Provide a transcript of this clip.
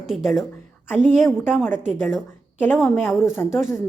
ಅಲ್ಲಿಯೇ ಊಟ ಮಾಡುತ್ತಿದ್ದಳು. ಕೆಲವೊಮ್ಮೆ ಅವರು ಸಂತೋಷದಿಂದ.